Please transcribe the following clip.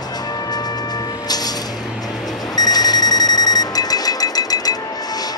(no speech)